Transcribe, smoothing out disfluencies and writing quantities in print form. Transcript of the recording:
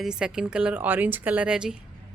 جی۔ Second colour orange colour ہے جی۔